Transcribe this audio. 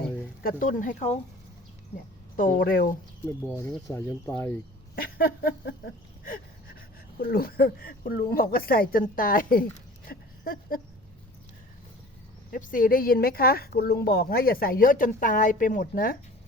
กระตุ้นให้เขาเนี่ยโตเร็ว ในบ่อนี่ก็ใส่จนตายอีก คุณลุงบอกว่าใส่จนตาย FC ได้ยินไหมคะ คุณลุงบอกนะอย่าใส่เยอะจนตายไปหมดนะ